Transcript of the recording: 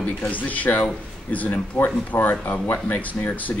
Because this show is an important part of what makes New York City.